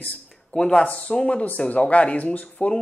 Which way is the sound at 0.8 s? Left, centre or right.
Left.